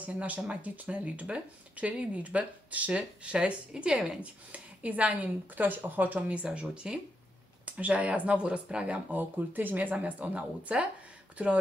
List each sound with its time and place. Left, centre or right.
0.0 s speech: right
4.2 s speech: right
6.2 s speech: right
9.1 s speech: right